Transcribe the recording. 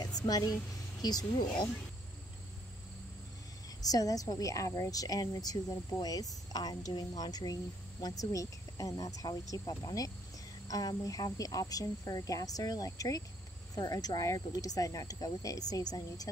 Gets muddy. He's rural. So that's what we average. And with two little boys, I'm doing laundry once a week, and that's how we keep up on it. We have the option for gas or electric for a dryer, but we decided not to go with it. It saves on utilities.